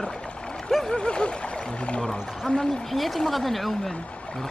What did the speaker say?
عمرني في حياتي ما غادا نعوم أنا.